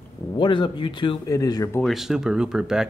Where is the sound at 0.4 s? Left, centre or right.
Centre.